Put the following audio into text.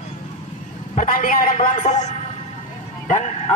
Pertandingan akan berlangsung dan.